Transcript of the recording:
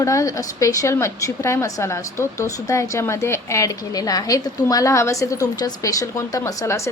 थोडा स्पेशल मच्छी फ्राय मसाला असतो, तो सुद्धा ह्याच्यामध्ये ॲड केलेला आहे. तर तुम्हाला हवं असेल तर तुमच्या स्पेशल कोणता मसाला असेल.